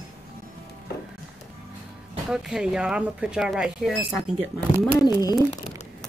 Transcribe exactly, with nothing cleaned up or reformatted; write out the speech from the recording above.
Okay, y'all, I'm gonna put y'all right here so I can get my money.